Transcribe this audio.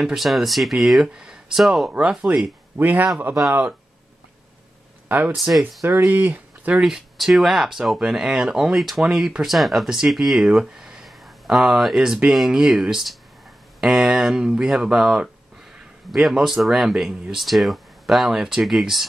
10% of the CPU. So roughly we have about, I would say 32 apps open, and only 20% of the CPU is being used. And we have most of the RAM being used too, but I only have 2 gigs.